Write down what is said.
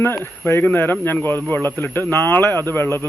ഇന്ന് വൈകുന്നേരം ഞാൻ ഗോതമ്പ് വെള്ളത്തിലിട്ട് നാളെ അത് വെള്ളത്തിൽ